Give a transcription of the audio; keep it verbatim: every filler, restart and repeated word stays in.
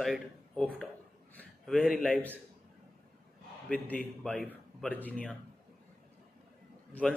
Side of town, where he lives with the wife Virginia. One.